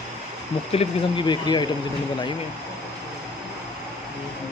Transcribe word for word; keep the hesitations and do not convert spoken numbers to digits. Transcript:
मुख्तलिफ़ किस्म की बेकरी आइटम्स इन्होंने बनाई हुई हैं।